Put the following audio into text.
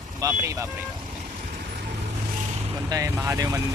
बापरे बापरे बापरे. कोणता आहे? महादेव मंदिर.